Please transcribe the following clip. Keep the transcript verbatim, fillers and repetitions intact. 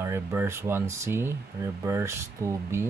Reverse one C, reverse two B.